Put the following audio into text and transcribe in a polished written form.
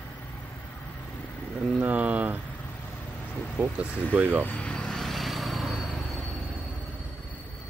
Then focus is going off.